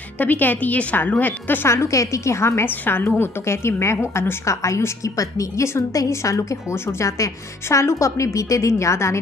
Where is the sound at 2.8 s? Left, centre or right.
Left.